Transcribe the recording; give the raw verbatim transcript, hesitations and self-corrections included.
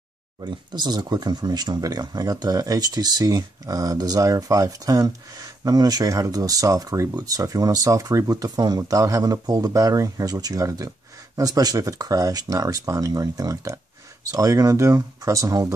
Everybody, this is a quick informational video. I got the H T C uh, Desire five ten, and I'm gonna show you how to do a soft reboot. So if you want to soft reboot the phone without having to pull the battery, here's what you gotta do. And especially if it crashed, not responding, or anything like that. So all you're gonna do, press and hold the